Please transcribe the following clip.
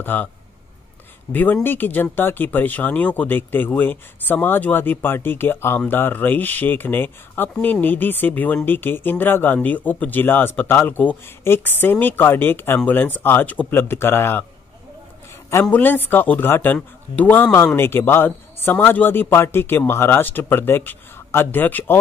था। भिवंडी की जनता की परेशानियों को देखते हुए समाजवादी पार्टी के आमदार रईस शेख ने अपनी निधि से भिवंडी के इंदिरा गांधी उप जिला अस्पताल को एक semi cardiac ambulance आज उपलब्ध कराया। एम्बुलेंस का उद्घाटन दुआ मांगने के बाद समाजवादी पार्टी के महाराष्ट्र प्रदेश अध्यक्ष।